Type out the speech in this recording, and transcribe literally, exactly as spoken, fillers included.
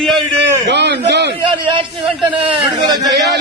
Down, down. చేయాలి action వెంటనే. విడుదల చేయాలి.